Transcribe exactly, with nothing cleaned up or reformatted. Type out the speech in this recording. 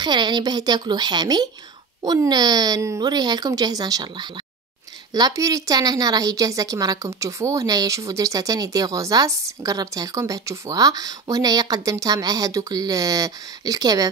خير يعني باه تاكلوا حامي، ونوريها لكم جاهزة ان شاء الله. La purée تاعنا هنا راهي جاهزة كما راكم تشوفوا. هنايا شوفوا درتها تاني des rosaces، قربتها لكم باه تشوفوها. وهنايا قدمتها مع هادوك الكباب.